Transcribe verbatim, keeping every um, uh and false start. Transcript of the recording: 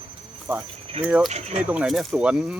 ไปนี่นี่ตรงไหนเนี่ยสวน